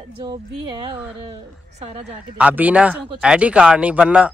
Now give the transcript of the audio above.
Job भी है और सारा जाके अभी ना आईडी कार्ड नहीं बनना।